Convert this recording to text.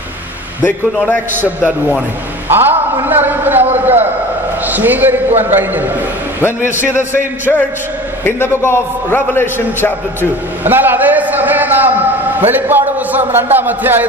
They could not accept that warning. ആ മുന്നറിയിപ്പിനെ അവർക്ക് സ്വീകരിക്കുവാൻ കഴിഞ്ഞില്ല. When we see the same church in the book of Revelation chapter 2, എന്നാൽ അതേ സഭയെ നാം വെളിപ്പാട് പുസ്തകം രണ്ടാം അധ്യായത്തിൽ.